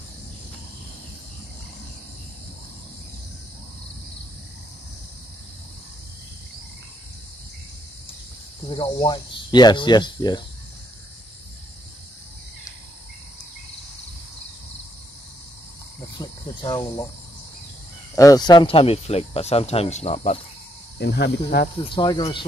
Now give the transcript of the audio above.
Because they got white. Yes. They flick the tail a lot. Sometimes it flick, but sometimes not. But in habitat, the tiger is.